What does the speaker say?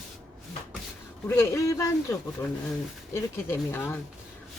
우리가 일반적으로는 이렇게 되면